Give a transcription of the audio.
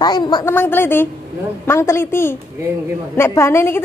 Mang teliti. Mang teliti. Nggih, Mas. Nek bane niki.